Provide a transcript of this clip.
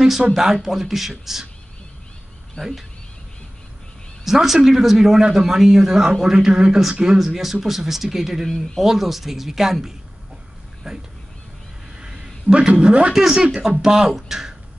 Make so bad politicians, right? It's not simply because we don't have the money or the oratorical skills. We are super sophisticated in all those things. We can be, right? But what is it about?